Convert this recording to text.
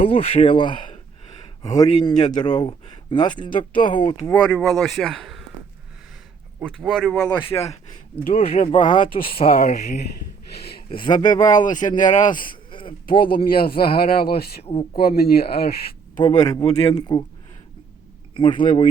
Глушила горіння дров. Внаслідок того утворювалося дуже багато сажі. Забивалося не раз, полум'я загоралось у комині аж поверх будинку, можливо,